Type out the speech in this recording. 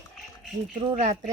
દીકરો રાત્રે.